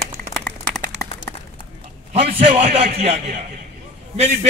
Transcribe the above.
हमसे वादा किया गया। मेरी।